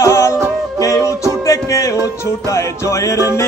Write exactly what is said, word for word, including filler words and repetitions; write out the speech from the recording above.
কেউ ছুটে কেউ ছুটায় জয়ের।